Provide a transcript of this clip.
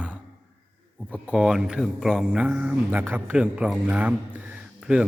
อุปกรณ์เครื่องกรองน้ำนะครับ เครื่องกรองน้ำเครื่อง